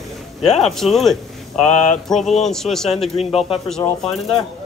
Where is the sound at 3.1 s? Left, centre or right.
Left.